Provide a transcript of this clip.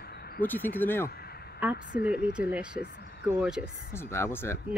What do you think of the meal? Absolutely delicious, gorgeous. Wasn't bad, was it? No.